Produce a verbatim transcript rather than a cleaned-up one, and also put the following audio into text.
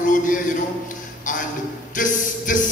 Road there, you know. And this, this.